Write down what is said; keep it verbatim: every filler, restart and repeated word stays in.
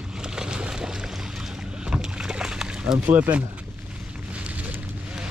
I'm flipping.